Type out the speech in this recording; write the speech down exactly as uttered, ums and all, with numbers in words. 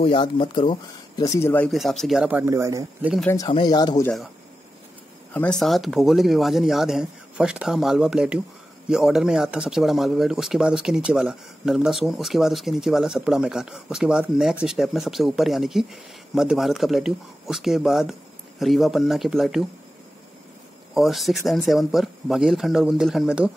याद मत करो, कृषि जलवायु के हिसाब से ग्यारह पार्ट में डिवाइड है, लेकिन फ्रेंड्स हमें याद हो जाएगा। हमें सात भौगोलिक विभाजन याद हैं। फर्स्ट था मालवा प्लेट्यू, ये ऑर्डर में याद था, सबसे बड़ा मालवा प्लेट्यू। उसके बाद उसके नीचे वाला नर्मदा सोन, उसके बाद उसके नीचे वाला सतपुड़ा मैकान, उसके बाद नेक्स्ट स्टेप में सबसे ऊपर यानी कि मध्य भारत का प्लेट्यू, उसके बाद रीवा पन्ना के प्लेट्यू, और six and seven पर बघेलखंड और बुंदेलखंड में तो।